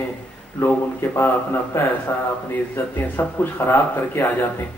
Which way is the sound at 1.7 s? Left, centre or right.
Left.